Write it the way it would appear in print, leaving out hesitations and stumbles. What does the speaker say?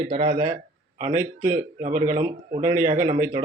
பெறாத அனைத்து நபர்களும் உடனடியாக நம்மை தொடர்பு.